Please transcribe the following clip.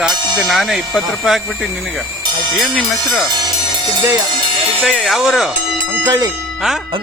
ಹಾಕಿದ್ದೆ ನಾನೇ 20 ರೂಪಾಯಿ ಹಾಕ್ಬಿಟ್ಟಿನಿ ನಿನಗೆ. ಏನ್ ನಿಮ್ಮ ಹೆಸರು? ಸಿದ್ದಯ್ಯ. ಸಿದ್ದಯ್ಯ, ಯಾವೂರು? ಅಂಕಳ್ಳಿ. ಹಾ.